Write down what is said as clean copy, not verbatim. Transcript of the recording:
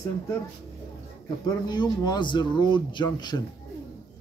Center. Capernaum was a road junction.